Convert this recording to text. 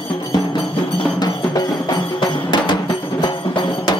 (no speech)